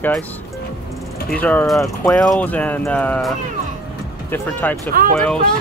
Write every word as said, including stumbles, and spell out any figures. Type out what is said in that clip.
Guys, these are uh, quails and uh, different types of quails.